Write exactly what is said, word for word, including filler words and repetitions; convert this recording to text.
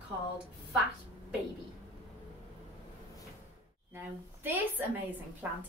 Called Fat Baby. Now this amazing plant